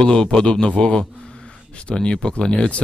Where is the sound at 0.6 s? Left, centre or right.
Left.